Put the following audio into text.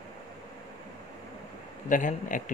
দেখেন একটি।